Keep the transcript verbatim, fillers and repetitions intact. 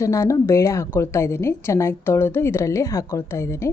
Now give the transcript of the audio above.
ನಾನು ಬೇಳೆ ಹಾಕ್ಕೊಳ್ತಾ ಇದ್ದೀನಿ. ಚೆನ್ನಾಗಿ ತೊಳೆದು ಇದರಲ್ಲಿ ಹಾಕ್ಕೊಳ್ತಾ ಇದ್ದೀನಿ.